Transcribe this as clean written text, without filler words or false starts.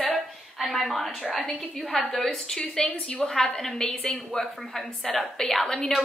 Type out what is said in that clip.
Setup and my monitor. I think if you have those two things, you will have an amazing work from home setup. But yeah, let me know